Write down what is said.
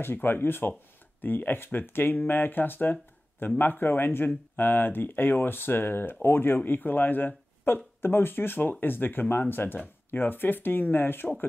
Actually quite useful. The XSplit Gamecaster, the macro engine, the Aorus audio equalizer, but the most useful is the command center. You have 15 shortcuts.